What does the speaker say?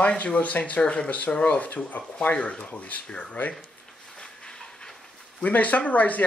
Reminds you of St. Seraphim of Sarov to acquire the Holy Spirit, right? We may summarize the